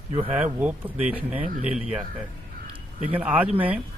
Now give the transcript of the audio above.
जो है वो प्रदेश ने ले लिया है। लेकिन आज मैं